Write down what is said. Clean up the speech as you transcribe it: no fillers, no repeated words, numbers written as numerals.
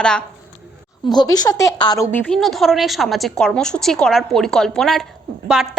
ভবিষ্যতে আরও বিভিন্ন ধরনের সামাজিক কর্মসূচি করার পরিকল্পনার বার্তা।